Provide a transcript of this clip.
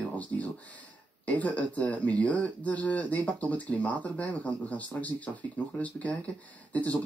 Als diesel. Even het milieu, de impact op het klimaat erbij. We gaan straks die grafiek nog wel eens bekijken. Dit is op